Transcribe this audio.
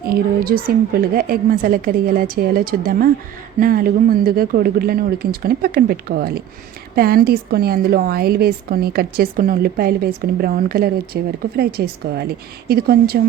ఈరోజు సింపుల్గా egg masala curry ఎలా చేయాలో చూద్దామా. 4 ముందుగా కోడిగుడ్లను ఉడికించుకొని పక్కన పెట్టుకోవాలి. ప్యాన్ తీసుకొని అందులో ఆయిల్ వేసుకొని కట్ చేసుకున్న ఉల్లిపాయలు వేసుకొని బ్రౌన్ కలర్ వచ్చే వరకు ఫ్రై చేసుకోవాలి. ఇది కొంచెం.